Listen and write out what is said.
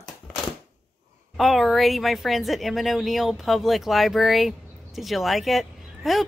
Alrighty, my friends at Emmett O'Neill Public Library. Did you like it? I hope